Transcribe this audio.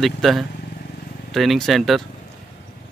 दिखता है training centre.